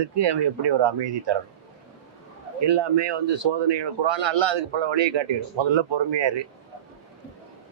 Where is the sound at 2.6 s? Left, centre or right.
Right.